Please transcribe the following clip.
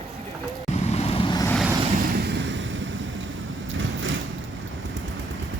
(no speech)